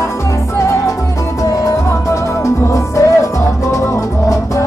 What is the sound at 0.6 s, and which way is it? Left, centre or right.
Music, left.